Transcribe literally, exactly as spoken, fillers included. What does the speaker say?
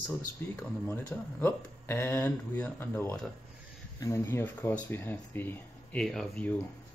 So to speak, on the monitor. Up, and we are underwater. And then here, of course, we have the A R view.